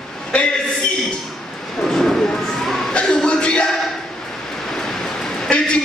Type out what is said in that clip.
Ɛyɛ seed ɛna wadua. Enti.